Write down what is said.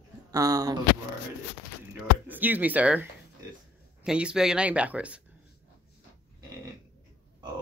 Excuse me, sir. Can you spell your name backwards? N.